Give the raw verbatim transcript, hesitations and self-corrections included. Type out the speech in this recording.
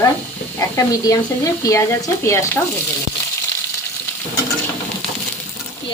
একটা মিডিয়াম সাইজের পেঁয়াজ আছে, পেঁয়াজটাও ভেজে নেব।